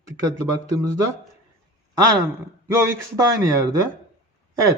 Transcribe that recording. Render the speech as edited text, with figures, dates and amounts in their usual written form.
Dikkatli baktığımızda. Aynen. Yok, ikisi de aynı yerde. Evet.